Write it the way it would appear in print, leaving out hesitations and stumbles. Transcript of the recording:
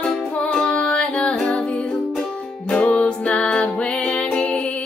Point of view, knows not when he.